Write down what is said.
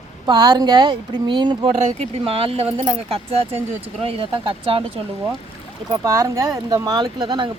பாருங்க, இப்படி மீன் போடுறதுக்கு இப்படி மாலில் வந்து நாங்கள் கச்சா செஞ்சு வச்சுக்கிறோம். இதை தான் கச்சான்னு சொல்லுவோம். இப்போ பாருங்கள், இந்த மாலுக்குள்ள தான் நாங்கள்.